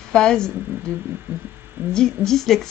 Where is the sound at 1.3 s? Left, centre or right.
Right.